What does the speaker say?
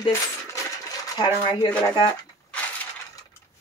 This pattern right here that I got.